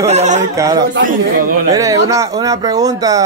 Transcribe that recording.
Ya muy cara. Mire, una pregunta.